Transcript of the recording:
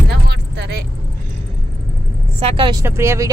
ಓಡ್ತಾರೆ. ಸಾಕ ವಿಷ್ಣುಪ್ರಿಯ ವಿಡಿಯೋ.